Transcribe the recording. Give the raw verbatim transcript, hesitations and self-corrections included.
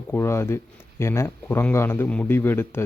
கூடாது என குரங்கானது முடிவெடுத்தது.